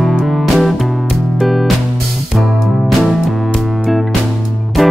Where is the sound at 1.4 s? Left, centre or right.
Centre.